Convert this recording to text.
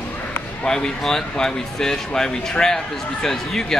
Why we hunt, why we fish, why we trap is because you guys.